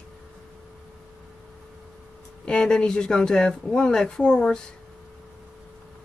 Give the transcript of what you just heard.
And then he's just going to have one leg forward.